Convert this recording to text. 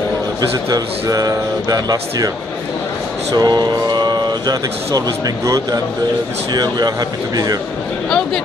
Visitors than last year. So Gitex has always been good, and this year we are happy to be here. Oh, good.